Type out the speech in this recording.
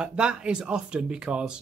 That is often because